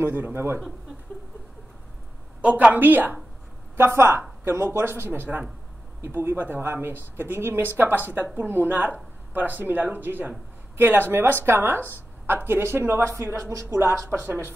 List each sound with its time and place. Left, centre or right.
0.0 s speech: right
2.4 s speech: right
14.2 s speech: right